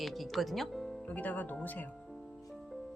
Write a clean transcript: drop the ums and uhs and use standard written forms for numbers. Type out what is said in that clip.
이렇게 있거든요. 여기다가 놓으세요.